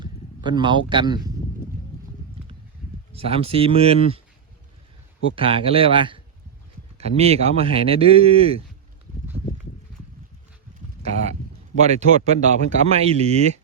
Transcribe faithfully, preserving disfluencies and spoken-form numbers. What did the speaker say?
เพิ่นเหมากัน สามสี่หมื่น พวกขาก็เลยว่า ขันมีก็เอามาให้ในดื้อ ก็บ่ได้โทษเพิ่นดอกเพิ่นก็เอามาอีหลี